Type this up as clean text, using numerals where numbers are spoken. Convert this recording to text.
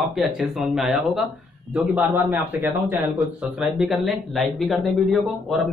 आपके अच्छे से समझ में आया होगा, जो कि बार बार मैं आपसे कहता हूं चैनल को सब्सक्राइब भी कर लें, लाइक भी कर दें वीडियो को और अपने।